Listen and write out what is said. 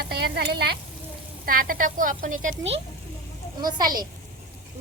तयार झालेला आहे. तर आता टाकू आपण याच्यातनी मसाले.